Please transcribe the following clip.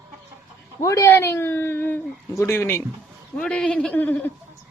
Good evening. Good evening. Good evening.